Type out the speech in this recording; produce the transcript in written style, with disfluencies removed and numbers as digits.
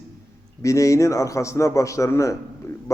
Bineğinin arkasına başlarını.